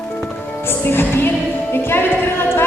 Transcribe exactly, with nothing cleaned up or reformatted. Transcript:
З тих пір, як я відкрила двері.